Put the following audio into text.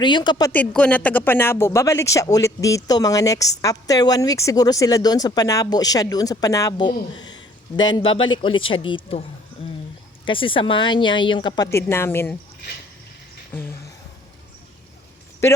Pero yung kapatid ko na taga Panabo, babalik siya ulit dito mga next, after one week siguro sila doon sa Panabo, siya doon sa Panabo. Then babalik ulit siya dito. Kasi samahan niya yung kapatid namin. Pero